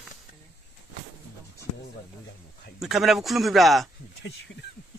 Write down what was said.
कामेराबो खुलुमफैब्रा।